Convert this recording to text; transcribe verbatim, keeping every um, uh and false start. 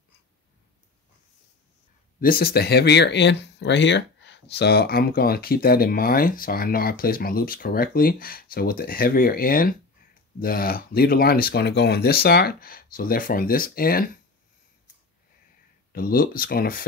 This is the heavier end right here. So I'm gonna keep that in mind so I know I place my loops correctly. So with the heavier end, the leader line is gonna go on this side. So therefore on this end, the loop is gonna